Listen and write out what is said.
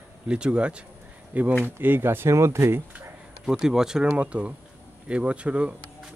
লিচু গাছ, এবং এই গাছের মধ্যেই প্রতি বছরের মতো এবছরও।